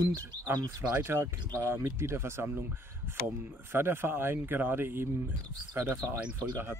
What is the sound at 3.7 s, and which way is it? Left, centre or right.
Speech, right.